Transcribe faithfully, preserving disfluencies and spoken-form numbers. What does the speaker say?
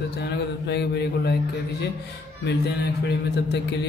तो चैनल को subscribe, video को लाइक कर दीजिए। मिलते हैं नेक्स्ट वीडियो में, तब तक के लिए।